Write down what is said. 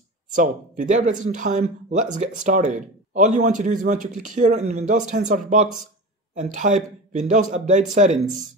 So without wasting time, let's get started. All you want to do is you want to click here in Windows 10 search box and type Windows Update Settings.